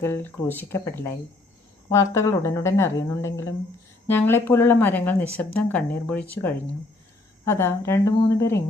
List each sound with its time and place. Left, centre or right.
0.0 s speech: centre